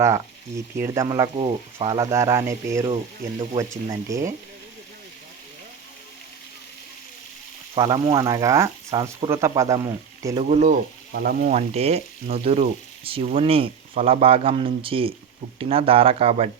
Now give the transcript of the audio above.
ఈ తీర్థములకు ఫాలధార అనే పేరు ఎందుకు వచ్చిందంటే, ఫలము అనగా సంస్కృత పదము. తెలుగులో ఫలము అంటే నుదురు. శివుని ఫలభాగం నుంచి పుట్టిన ధార కాబట్టి.